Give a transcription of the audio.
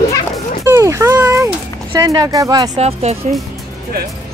Hey, hi. Shandelle go by herself, does she? Yeah.